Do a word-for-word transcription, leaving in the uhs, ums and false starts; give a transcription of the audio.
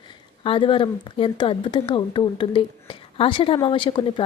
ఆదివారం ఎంతో అద్భుతంగా ఉంటూ ఉంటుంది. ఆషాఢ అమావాస్య కొన్ని.